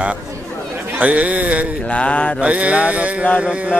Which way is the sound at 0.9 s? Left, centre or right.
Centre.